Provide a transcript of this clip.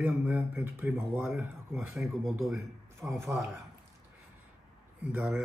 Avem pentru prima oară, acum suntem cu Moldovei, fanfară. Dar.